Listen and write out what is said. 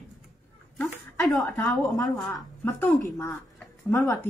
နော်။အဲ့တော့ဒါကိုအမတို့ကမတွန့်ခင်မှာအမတို့က